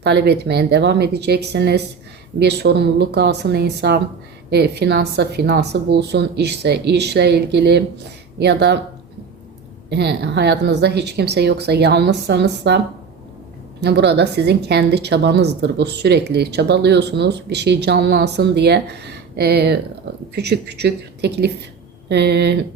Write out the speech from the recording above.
Talep etmeye devam edeceksiniz. Bir sorumluluk alsın insan, finanssa finansı bulsun, işse işle ilgili ya da hayatınızda hiç kimse yoksa, yalnızsanızsa burada sizin kendi çabanızdır bu. Sürekli çabalıyorsunuz bir şey canlansın diye, küçük küçük teklif.